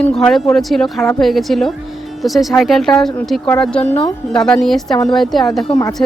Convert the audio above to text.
ঘরে পড়েছিল, খারাপ হয়ে গেছিলো, তো সেই সাইকেলটা ঠিক করার জন্য দাদা নিয়ে এসছে আমাদের বাড়িতে। আর দেখো মাছের।